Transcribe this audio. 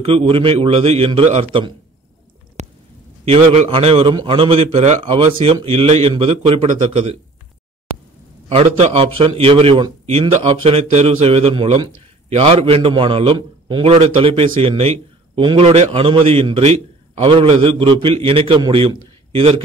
உரிமை உள்ளது என்று அர்த்தம். இவர்கள் அனைவரும் அனுமதி பெற அவசியம் இல்லை என்பது குறிப்பிடத்தக்கது. அடுத்த option every one. இந்த ஆப்ஷனை தேர்வு செய்வதன் மூலம் யார் வேண்டுமானாலும் உங்களுடைய தொலைபேசி எண்ணை உங்களுடைய அனுமதியின்றி அவர்களது குரூப்பில் இணைக்க முடியும். இதற்கு